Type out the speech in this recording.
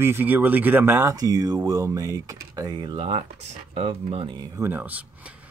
If you get really good at math, you will make a lot of money. Who knows?